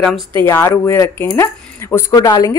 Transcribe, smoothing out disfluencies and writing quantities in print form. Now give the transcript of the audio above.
Crumbs तैयार हुए रखे हैं ना, उसको डालेंगे।